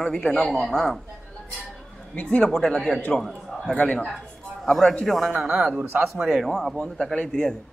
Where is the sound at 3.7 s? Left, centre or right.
Left.